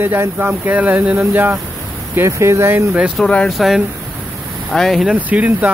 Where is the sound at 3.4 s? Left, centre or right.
Centre.